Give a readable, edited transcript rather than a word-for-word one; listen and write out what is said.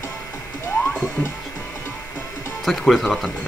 ここ、さっきこれ下がったんだよね。